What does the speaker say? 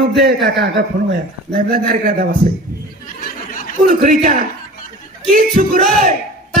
De kaka ka phone maya naibla narikra dawase. Kuno krita kichu kroi.